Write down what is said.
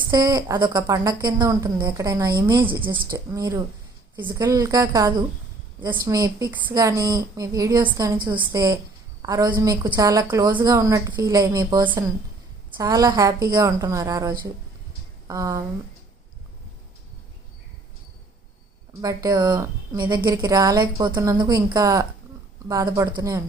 చూస్తే అదొక పండగ కింద ఉంటుంది. ఎక్కడైనా ఇమేజ్ జస్ట్ మీరు ఫిజికల్గా కాదు, జస్ట్ మీ పిక్స్ కానీ మీ వీడియోస్ కానీ చూస్తే ఆ రోజు మీకు చాలా క్లోజ్గా ఉన్నట్టు ఫీల్ అయ్యి మీ పర్సన్ చాలా హ్యాపీగా ఉంటున్నారు ఆ రోజు. బట్ మీ దగ్గరికి రాలేకపోతున్నందుకు ఇంకా బాధపడుతూనే ఉన్నారు.